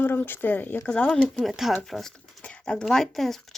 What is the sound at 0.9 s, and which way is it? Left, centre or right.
Speech, left.